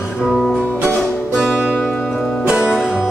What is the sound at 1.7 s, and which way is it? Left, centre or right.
Music, centre.